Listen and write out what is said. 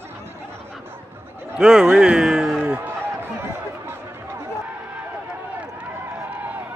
Oui.